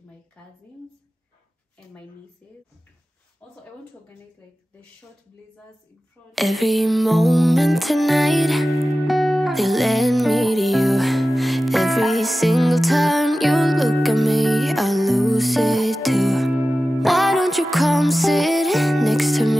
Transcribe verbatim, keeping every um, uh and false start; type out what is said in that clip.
My cousins and my nieces. Also, I want to organize like the short blazers in front. Every moment tonight, they led me to you. Every single time you look at me, I lose it too. Why don't you come sit next to me?